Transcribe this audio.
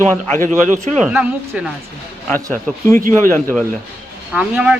তোমার আগে যোগাযোগ ছিল না? না, মুখ চেনা আছে। আচ্ছা, তো তুমি কিভাবে জানতে পারলে? আমি আমার।